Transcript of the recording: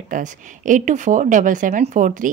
Us 8247743.